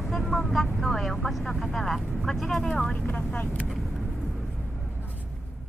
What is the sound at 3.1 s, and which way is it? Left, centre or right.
Speech, left.